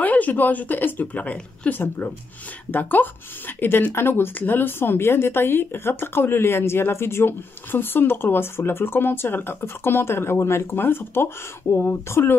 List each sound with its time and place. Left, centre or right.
0.0 s speech: left
1.8 s speech: left
10.8 s speech: left